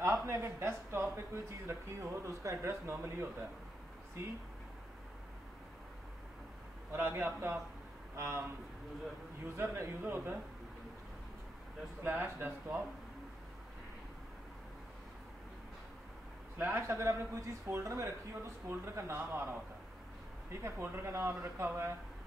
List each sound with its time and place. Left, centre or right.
0.0 s speech: right
6.9 s speech: right
9.6 s speech: right
12.0 s speech: right
16.5 s speech: right
20.6 s speech: right